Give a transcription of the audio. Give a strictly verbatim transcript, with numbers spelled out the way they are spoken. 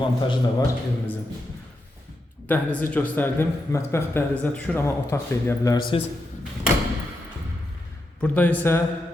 Avantajı da var evimizin. Dəhlizi göstərdim. Mətbəx dəhlizə düşür, amma otaq da eləyə bilərsiniz. Burada isə.